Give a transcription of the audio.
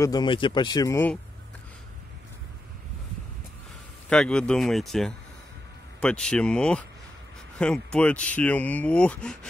Вы думаете, почему? Как вы думаете, почему? Почему?